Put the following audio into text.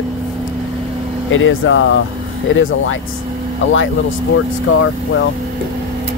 It is a light little sports car. Well,